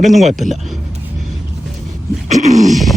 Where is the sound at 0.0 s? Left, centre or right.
Centre.